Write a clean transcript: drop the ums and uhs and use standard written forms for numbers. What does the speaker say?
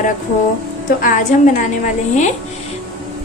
हो। तो आज हम बनाने वाले हैं।